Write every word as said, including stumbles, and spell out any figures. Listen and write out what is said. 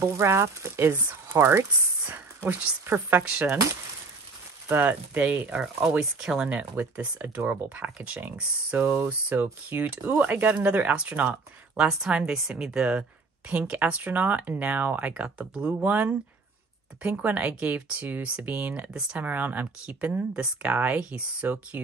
Wrap is hearts, which is perfection. But they are always killing it with this adorable packaging. So, so cute. Ooh, I got another astronaut. Last time they sent me the pink astronaut, and now I got the blue one. The pink one I gave to Sabine. This time around, I'm keeping this guy. He's so cute.